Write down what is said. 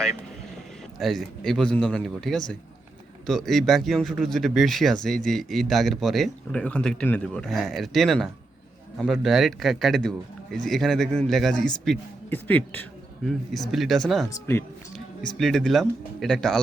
এই যে এই পর্যন্ত আমরা নিব, ঠিক আছে? তো এই বাকি অংশটুকু যেটা বেশি আছে, এই যে এই দাগের পরে ওটা ওখান থেকে টেনে দেবো ওটা। হ্যাঁ, এটা টেনে না, আমরা ডাইরেক্ট কেটে দেবো। এই যে এখানে দেখবেন লেখা আছে speed. Speed. Split আছে না? স্প্লিট। স্প্লিটে দিলাম, এটা একটা।